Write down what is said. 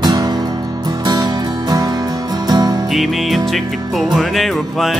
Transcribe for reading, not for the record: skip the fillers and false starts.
Give me a ticket for an aeroplane.